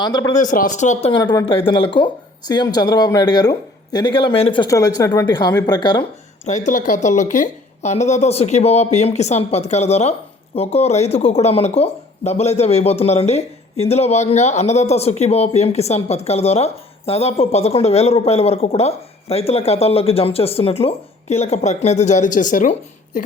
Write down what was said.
ఆంధ్రప్రదేశ్ రాష్ట్ర వ్యాప్తంగా ఉన్నటువంటి రైతన్నలకు సీఎం చంద్రబాబు నాయుడు గారు ఎన్నికల మేనిఫెస్టోలో ఇచ్చినటువంటి హామీ ప్రకారం రైతుల ఖాతాల్లోకి అన్నదాత సుఖీభవ, పిఎం కిసాన్ పథకాల ద్వారా ఒక్కో రైతుకు కూడా మనకు డబ్బులు అయితే వేయబోతున్నారండి. ఇందులో భాగంగా అన్నదాత సుఖీభవ, పిఎం కిసాన్ పథకాల ద్వారా దాదాపు 11,000 రూపాయల వరకు కూడా రైతుల ఖాతాల్లోకి జమ చేస్తున్నట్లు కీలక ప్రకటన అయితే జారీ చేశారు. ఇక.